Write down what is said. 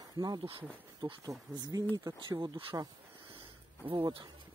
на душу, то, что звенит от чего душа. Вот.